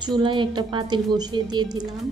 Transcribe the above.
চুলায় একটা পাতিল বসিয়ে দিয়ে দিলাম।